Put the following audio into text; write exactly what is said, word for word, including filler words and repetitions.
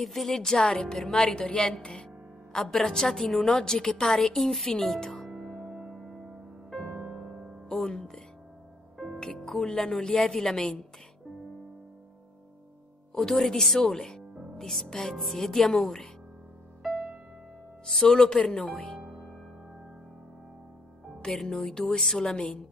E veleggiare per mari d'Oriente, abbracciati in un oggi che pare infinito. Onde che cullano lievi la mente. Odore di sole, di spezie e di amore. Solo per noi, per noi due solamente.